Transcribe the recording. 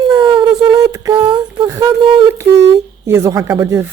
No, rosoletka, to hanulki. Jezu, Hanka będzie.